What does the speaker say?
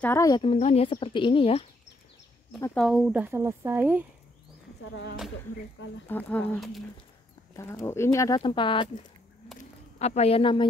Cara ya teman-teman ya, seperti ini ya. Atau udah selesai acara untuk mereka lah. Tahu ini ada tempat apa ya namanya?